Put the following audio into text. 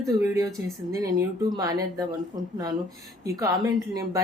Video చేసింది, నేను YouTube మానేద్దాం అనుకుంటున్నాను, ఈ కామెంట్లు నేను.